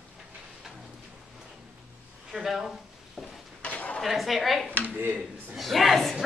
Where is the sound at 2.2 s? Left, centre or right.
Centre.